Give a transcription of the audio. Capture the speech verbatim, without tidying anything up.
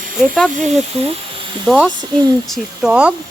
এটা যেহেতু দশ ইঞ্চি টব।